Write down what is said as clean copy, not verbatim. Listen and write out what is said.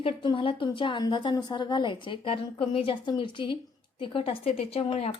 तिखट तुम्हाला तुमच्या अंदाजानुसार घालायचे, कारण कमी जास्त मिरची ही तिखट असते, त्याच्यामुळे.